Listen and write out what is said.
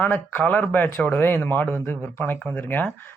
Colour பேட்சோடவே இந்த மாடு வந்து விற்பனைக்கு வந்துருங்க.